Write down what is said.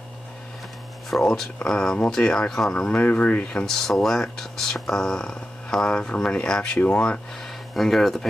For multi-icon remover, you can select however many apps you want, and then go to the